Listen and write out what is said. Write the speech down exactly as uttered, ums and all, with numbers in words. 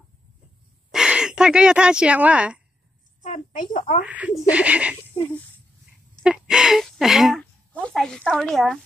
Thà cái thà chuyện quá. Bây giờ. Có xài gì tao liền.